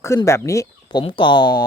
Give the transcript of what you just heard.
ขึ้นแบบนี้ผมก่อ